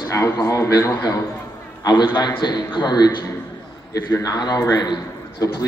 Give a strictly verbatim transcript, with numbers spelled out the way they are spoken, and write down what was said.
Alcohol, mental health, I would like to encourage you, if you're not already, to please.